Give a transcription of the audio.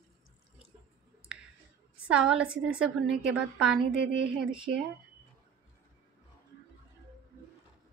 चावल अच्छी तरह से भुनने के बाद पानी दे दिए हैं। देखिए।